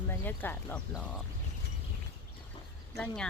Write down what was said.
บรรยากาศรอบๆ และงา